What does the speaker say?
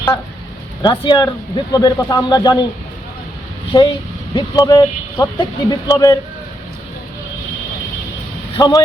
রাশিয়ার বিপ্লবের কথা আমরা জানি। সেই বিপ্লবের প্রত্যেকটি বিপ্লবের সময়।